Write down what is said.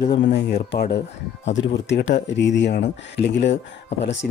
എന്ന ഏർപ്പാട് അതൊരു വൃത്തികെട്ട രീതിയാണ്. അല്ലെങ്കിൽ പല.